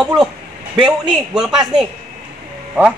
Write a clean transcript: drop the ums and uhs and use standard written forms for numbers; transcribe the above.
BU nih, gue lepas nih. Hah?